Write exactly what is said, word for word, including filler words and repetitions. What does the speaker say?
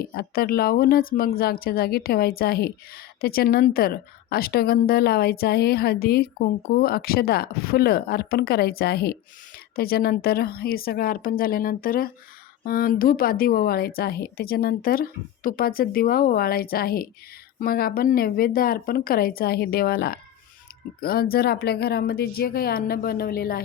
अत्तर लावूनच मग जागच्या जागी ठेवायचं आहे. त्याच्यानंतर अष्टगंध लावायचा आहे, हळदी कुंकू अक्षदा फुलं अर्पण करायचं आहे. त्याच्यानंतर हे सगळं अर्पण झाल्यानंतर धूप आधी ओवाळायचं आहे. त्याच्यानंतर तुपाचा दिवा ओवाळायचा आहे. मग आपण नैवेद्य अर्पण करायचं आहे देवाला. जर आपल्या घरामध्ये जे काही अन्न बनवलेलं आहे.